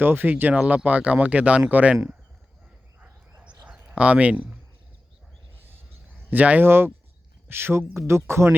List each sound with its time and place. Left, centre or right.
0.0 s speech: right
3.0 s a sound: right
3.9 s speech: centre
6.3 s speech: right
6.7 s speech: right